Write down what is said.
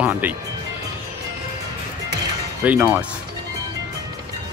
Hundy. Be nice.